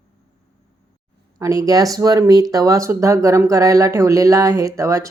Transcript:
आणि गॅसवर मी तवासुद्धा गरम करायला ठेवलेला आहे. तवा.